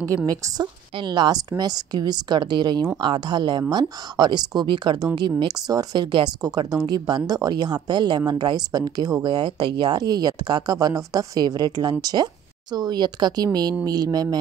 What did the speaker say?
Mix and last में squeeze कर दे रही हूँ आधा लेमन और इसको भी कर दूंगी मिक्स और फिर गैस को कर दूंगी बंद। और यहाँ पे लेमन राइस बनके हो गया है तैयार। ये यतिका का one of the favourite lunch है। सो यतिका की मेन मील में मैं